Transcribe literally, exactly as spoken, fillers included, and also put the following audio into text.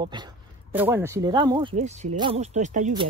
Pero, pero bueno, si le damos, ¿ves? Si le damos toda esta lluvia.